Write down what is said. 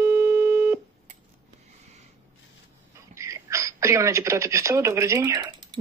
Приемная депутата Певцова, добрый день.